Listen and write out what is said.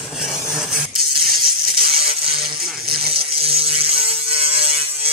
معنا.